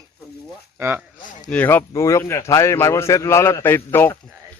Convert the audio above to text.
อ่ะนี่ครับดูครับใช้ไมโครเซตแล้วแล้วติดดก